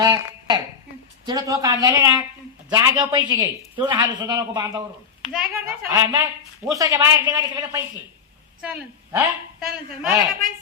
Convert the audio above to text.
तिला तो काम झालं ना, जागेवर पैसे घे, तू हालू सुद्धा नको बांधावरून. जागेवर देशाल? हा मग ऊसाच्या बाहेर निघाले की लगेच पैसे. चालेल. हा. चालेल चालेल, मला काय पैसे.